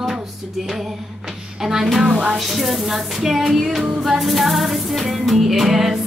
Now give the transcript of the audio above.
Close to dear. And I know I should not scare you, but love is still in the air.